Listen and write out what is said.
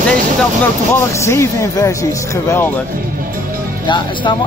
Deze telt dan ook toevallig 7 inversies. Geweldig. Ja, er staan wel